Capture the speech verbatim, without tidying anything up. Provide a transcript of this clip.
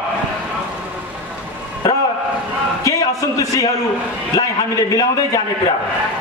र केही असन्तुष्टिहरूलाई हामीले मिलाउँदै जाने कुरा हो।